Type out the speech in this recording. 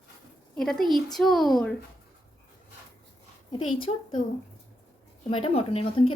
এটা তো ইঁচড়, এটা ইঁচড় তো। তোমার এটা মটনের মতন খেতে।